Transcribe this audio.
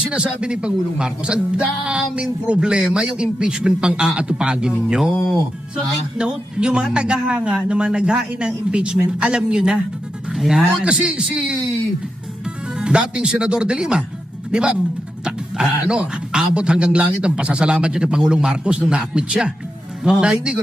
Sinasabi ni Pangulong Marcos, ang daming problema yung impeachment pang aatupagin ninyo. So take note, yung mga tagahanga na mga naghain ng impeachment, alam nyo na. Ayan. Oh, kasi si dating Senador De Lima, di ba? Abot hanggang langit ang pasasalamat niya kay Pangulong Marcos nung na-acquit siya. Oo. Na hindi ko